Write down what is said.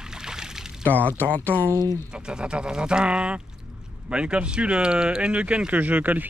Tan, tan, tan. Bah, une capsule Heineken que je qualifie.